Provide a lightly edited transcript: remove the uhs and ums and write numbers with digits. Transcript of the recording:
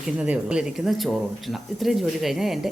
ഇരിക്കുന്നതേ ഉള്ളൂ. ഇരിക്കുന്ന ചോറ് ഊറ്റണം. ഇത്രയും ജോലി കഴിഞ്ഞാൽ എന്റെ.